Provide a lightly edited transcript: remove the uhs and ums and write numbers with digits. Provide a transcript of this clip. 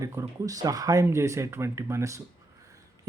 కొరకు సహాయం చేసేటువంటి మనసు.